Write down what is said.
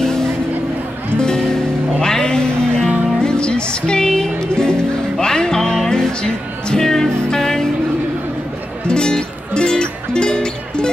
Why aren't you scared? Why aren't you terrified?